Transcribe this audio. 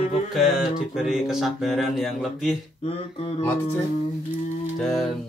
Semoga diberi kesabaran yang lebih Mati sih. Dan.